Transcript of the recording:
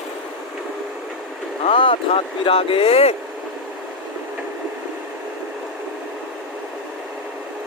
हाथ हाथ पिरा गे।